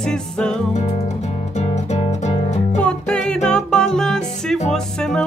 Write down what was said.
Decisão. Botei na balança e você não.